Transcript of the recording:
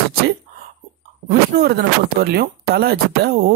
விஷ்ணுவர்தனை பொறுத்தவரையிலையும் தல அஜித்தை.